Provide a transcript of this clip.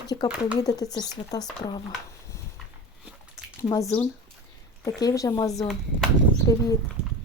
Котика провідати — це свята справа. Мазун. Такий вже мазун. Привіт.